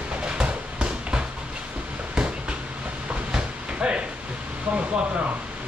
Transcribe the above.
Hey, calm the fuck down.